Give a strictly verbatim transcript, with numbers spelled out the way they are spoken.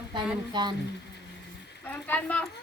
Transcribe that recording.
ไปนำกัน ไปนำกันบ่